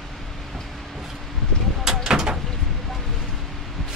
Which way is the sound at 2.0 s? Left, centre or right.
Centre.